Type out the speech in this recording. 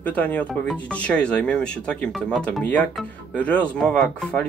Pytanie i odpowiedzi. Dzisiaj zajmiemy się takim tematem jak rozmowa.